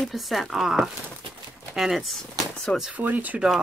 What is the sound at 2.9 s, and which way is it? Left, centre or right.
Speech, right.